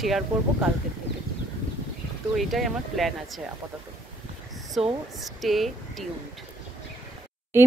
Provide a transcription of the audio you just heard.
Share করব কালকের থেকে। তো এটাই আমার প্ল্যান আছে আপাতত। So stay tuned.